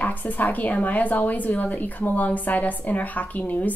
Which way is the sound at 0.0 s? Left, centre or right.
Left.